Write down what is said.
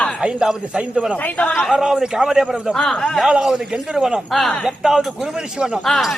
ஐந்தாவது சைந்தவனம், ஆறாவது காமதேவரதம், ஏழாவது கந்தர்வனம், எட்டாவது குருமரிசிவனம்.